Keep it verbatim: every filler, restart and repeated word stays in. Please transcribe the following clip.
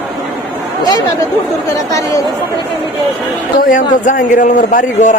এইভাবে দূর দূর করে দাঁড়িয়ে। তো এখন তো জাহাঙ্গীর আলমের বাড়ি ঘর।